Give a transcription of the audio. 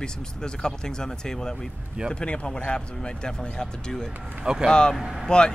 There's a couple things on the table that we, depending upon what happens, we might definitely have to do it. Okay. But.